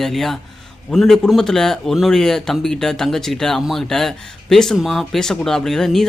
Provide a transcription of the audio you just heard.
இல்லையா? உன்னுடைய குடும்பத்தில் உன்னுடைய தம்பிக்கிட்ட, தங்கச்சிக்கிட்ட, அம்மா கிட்ட பேசணுமா பேசக்கூடாது அப்படிங்கிறத நீ.